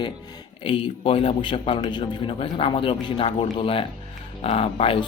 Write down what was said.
এই পয়লা বৈশাখ পালনের জন্য বিভিন্ন করে। আমাদের অফিসে নাগরদোলা, বায়ো।